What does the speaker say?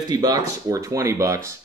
50 bucks or 20 bucks.